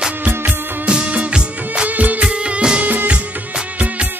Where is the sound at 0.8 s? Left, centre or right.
Right.